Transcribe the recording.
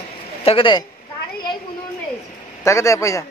ତାকে ଦେ, ତାকে ଦେ ପଇସା।